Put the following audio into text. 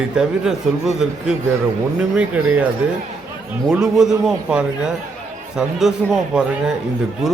தவிர சொல்வதற்கு வேற ஒன்றுமே கிடையாது. முழுவதுமாக பாருங்கள், சந்தோஷமாக பாருங்கள். இந்த குரு.